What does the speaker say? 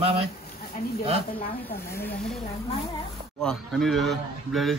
มาไหม อันนี้เดี๋ยวเราไปล้างให้ก่อนนะ ยังไม่ได้ล้าง ဝါ ခါန့ၣ်ဒီး ဘျဲလံ.